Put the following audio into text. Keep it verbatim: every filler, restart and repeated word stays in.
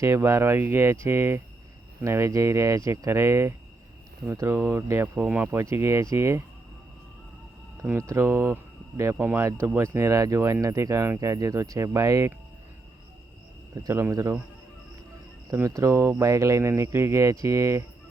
છે બાર વાગી ગયા છે અને હવે જઈ રહ્યા છે ઘરે. તો મિત્રો, ડેપોમાં પહોંચી ગયા છીએ. તો મિત્રો, ડેપોમાં આજ તો બસની રાહ જોવાની નથી, કારણ કે આજે તો છે બાઇક. તો ચલો મિત્રો, તો મિત્રો, બાઇક લઈને નીકળી ગયા છીએ.